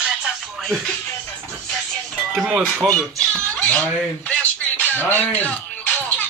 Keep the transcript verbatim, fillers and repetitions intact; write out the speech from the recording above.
Gib mal das Korbel. Nein. Nein.